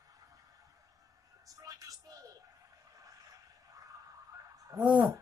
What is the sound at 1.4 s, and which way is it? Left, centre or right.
Music, right.